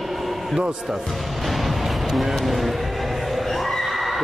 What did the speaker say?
Dostaw. Nie, nie, nie.